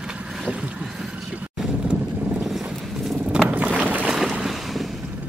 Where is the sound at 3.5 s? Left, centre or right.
Right.